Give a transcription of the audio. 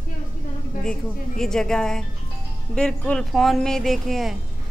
देखो ये जगह है, बिल्कुल फोन में ही देखे है।